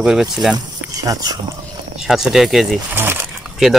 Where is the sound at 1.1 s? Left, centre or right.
Right.